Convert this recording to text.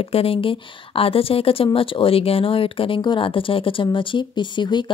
करेंगे, आधा चाय का चम्मच ओरिगेनो ऐड करेंगे और आधा चाय का चम्मच ही पिसी हुई